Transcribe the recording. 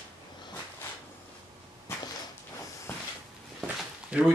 Here we